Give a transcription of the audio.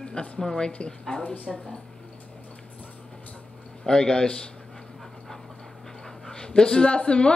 ASMR YT. I already said that. All right, guys. This is ASMR.